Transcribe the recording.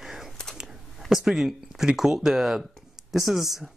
It's pretty cool. This is